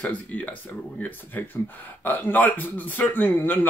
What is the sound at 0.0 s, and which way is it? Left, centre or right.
A man's voice, centre.